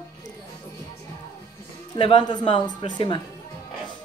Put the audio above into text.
Levanta as mãos para cima.